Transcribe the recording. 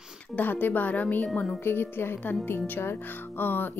10 ते 12 मी मनुके घेतले आहेत आणि 3-4.